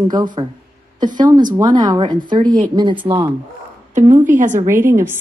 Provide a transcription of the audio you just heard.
Gopher. The film is 1 hour and 38 minutes long. The movie has a rating of